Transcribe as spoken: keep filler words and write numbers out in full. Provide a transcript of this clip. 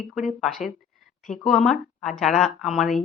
করে পাশে থেকো আমার। আর যারা আমার এই।